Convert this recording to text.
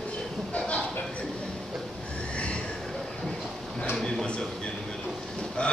I'm gonna mute myself again in a minute.